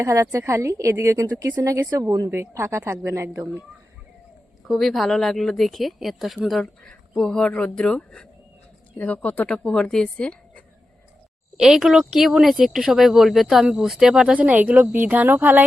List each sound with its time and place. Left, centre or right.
0.0 s a woman's voice: right
2.3 s a woman's voice: right
4.7 s speech: centre
7.2 s a woman's voice: centre
9.0 s speech: left
9.6 s a woman's voice: centre
11.5 s speech: centre
14.3 s a woman's voice: right